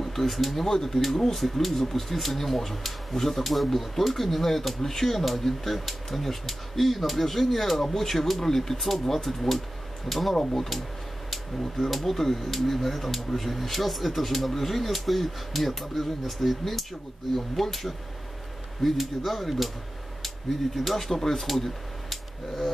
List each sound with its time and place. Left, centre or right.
0.0 s speech: centre
11.6 s speech: centre
20.7 s speech: centre
21.1 s speech: centre